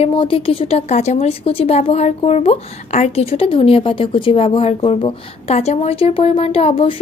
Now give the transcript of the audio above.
এর মধ্যে কিছুটা কাঁচামরিচ কুচি ব্যবহার করব আর কিছুটা ধনিয়া পাতা কুচি ব্যবহার করব। কাঁচামরিচের পরিমাণটা অবশ্যই।